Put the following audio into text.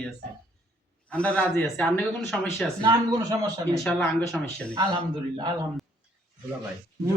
আছে, আমরা রাজি আছি। আপনাকে কোনো সমস্যা আছে? না, আমি কোনো সমস্যা নেই। ইনশাআল্লাহ আঙ্গ সমস্যা নেই। আলহামদুলিল্লাহ, আলহামদুলিল্লাহ। দুলা ভাই।